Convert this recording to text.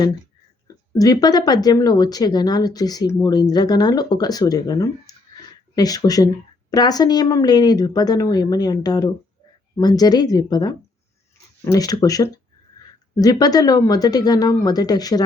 ద్విపద పద్యంలో వచ్చే గణాలు వచ్చేసి 3 ఇంద్రగణాలు, 1 సూర్యగణం. నెక్స్ట్ క్వశ్చన్, ప్రాస నియమం లేని ద్విపదను ఏమని అంటారు? మంజరి ద్విపద. నెక్స్ట్ క్వశ్చన్, ద్విపదలో మొదటి గణం మొదటి అక్షరాన్ని.